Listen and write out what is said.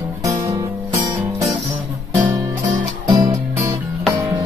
(no speech)